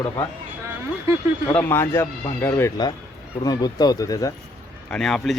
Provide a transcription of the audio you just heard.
थोडाफार थोडा मांजा भंगार भेटला, पूर्ण गुत्ता होतो त्याचा. आणि आपली.